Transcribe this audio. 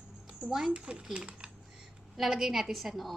One cookie. Lalagay natin sa noo.